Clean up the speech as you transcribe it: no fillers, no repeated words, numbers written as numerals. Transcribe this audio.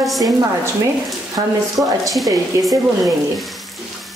SIM आंच में हम इसको अच्छी तरीके से भून लेंगे।